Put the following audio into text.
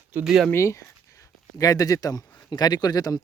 যদি আমি গাড়িতে যেতাম, গাড়ি করে যেতাম।